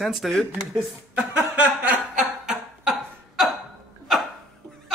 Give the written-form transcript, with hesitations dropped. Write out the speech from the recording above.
Sense, dude.